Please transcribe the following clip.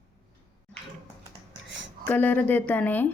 Colour देताना.